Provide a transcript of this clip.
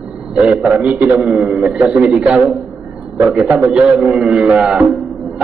Para mí tiene un especial significado porque estando yo en una